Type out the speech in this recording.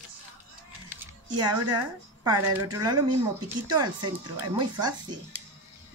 Y ahora para el otro lado lo mismo, piquito al centro, es muy fácil.